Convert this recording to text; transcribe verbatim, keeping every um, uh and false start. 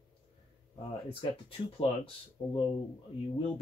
Uh, it's got the two plugs, although you will be